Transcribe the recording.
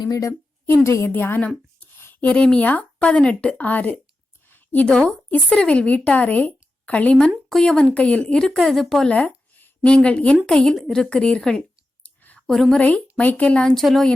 நிமிடம். இன்றைய தியானம் எரேமியா 18:6. இதோ இஸ்ரவேல் வீட்டாரே, களிமண் குயவன் கையில் இருக்கிறது போல நீங்கள் என் கையில் இருக்கிறீர்கள். ஒருமுறை மைக்கேல் ஆஞ்சலோ.